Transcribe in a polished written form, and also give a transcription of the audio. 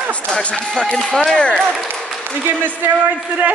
This dog's on fucking fire. You give him the steroids today?